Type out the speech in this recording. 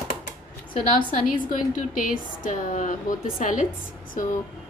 So now Sunny is going to taste both the salads. So.